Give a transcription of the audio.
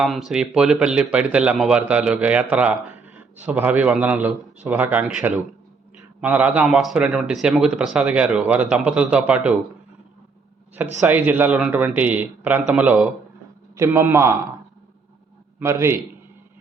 శ్రీ పోలిపల్లి పైడితల్లి అమ్మవారి తాలూకా యాత్ర శుభాభివందనలు, శుభాకాంక్షలు. మన రాజాం వాస్తులైనటువంటి సీమగుత్తి ప్రసాద్ గారు వారి దంపతులతో పాటు సత్యసాయి జిల్లాలో ఉన్నటువంటి ప్రాంతంలో తిమ్మమ్మ మర్రి.